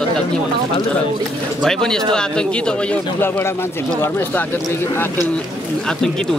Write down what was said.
तत्काल के भन्न सकिन्छ र? भए पनि यस्तो आतङ्कित, अब यो ठुला बडा मान्छेहरूको घरमा यस्तो आतङ्कित।